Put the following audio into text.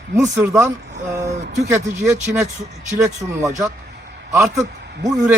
Mısır'dan tüketiciye çilek sunulacak. Artık bu